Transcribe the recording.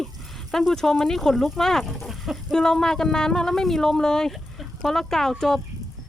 ท่านผู้ชมมันนี่ขนลุกมาก คือเรามากันนานมากแล้วไม่มีลมเลย พอเรากล่าวจบ